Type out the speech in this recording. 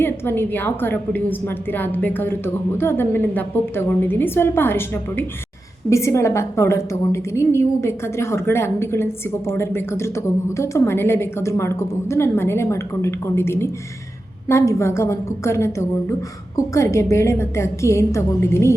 ಅಥವಾ ನೀವು ಯಾವ ಖಾರ ಪುಡಿ ಯೂಸ್ ಮಾಡ್ತೀರಾ ಅದು ಬೇಕಾದರೂ ತೊಗೋಬೋದು. ಅದಾದಮೇಲೆ ದಪ್ಪುಪ್ಪು ತೊಗೊಂಡಿದ್ದೀನಿ, ಸ್ವಲ್ಪ ಅರಿಶಿನ ಪುಡಿ, ಬಿಸಿಬೇಳೆಬಾತ್ ಪೌಡರ್ ತೊಗೊಂಡಿದ್ದೀನಿ. ನೀವು ಬೇಕಾದರೆ ಹೊರಗಡೆ ಅಂಗಡಿಗಳಲ್ಲಿ ಸಿಗೋ ಪೌಡರ್ ಬೇಕಾದರೂ ತೊಗೋಬಹುದು, ಅಥವಾ ಮನೇಲೇ ಬೇಕಾದರೂ ಮಾಡ್ಕೋಬಹುದು. ನಾನು ಮನೇಲೇ ಮಾಡ್ಕೊಂಡು ಇಟ್ಕೊಂಡಿದ್ದೀನಿ. ನಾನು ಇವಾಗ ಒಂದು ಕುಕ್ಕರ್ನ ತೊಗೊಂಡು ಕುಕ್ಕರ್ಗೆ ಬೇಳೆ ಮತ್ತು ಅಕ್ಕಿ ಏನು ತೊಗೊಂಡಿದ್ದೀನಿ.